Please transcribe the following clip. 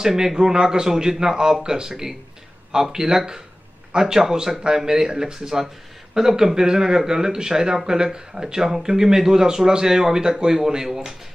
से मैं ग्रो ना कर सकूँ जितना आप कर सकें। आपकी लक अच्छा हो सकता है मेरे लक के साथ, मतलब कंपैरिजन अगर कर ले तो शायद आपका लक अच्छा हो, क्योंकि मैं 2016 से आया हूँ, अभी तक कोई वो नहीं हुआ।